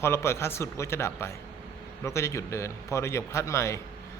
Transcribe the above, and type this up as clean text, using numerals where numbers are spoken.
พอเราปล่อยคลัตช์สุดก็จะดับไป รถก็จะหยุดเดิน พอเราเหยียบคลัตช์ใหม่